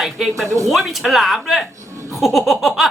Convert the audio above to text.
เพลงแบบนี้โอ้โหมีฉลามด้วยโอ้โห